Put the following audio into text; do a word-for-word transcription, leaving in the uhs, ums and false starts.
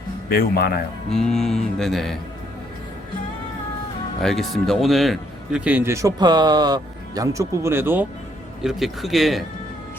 매우 많아요. 음, 네네. 알겠습니다. 오늘 이렇게 이제 소파 양쪽 부분에도 이렇게 크게.